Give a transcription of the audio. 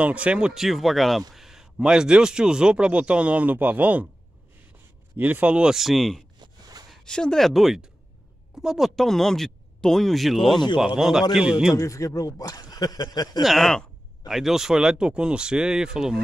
Não, que isso é motivo pra caramba. Mas Deus te usou pra botar o nome no pavão. E ele falou assim: esse André é doido. Como é botar o nome de Tonho Giló no pavão daquele lindo? Eu também fiquei preocupado. Não. Aí Deus foi lá e tocou no C e falou: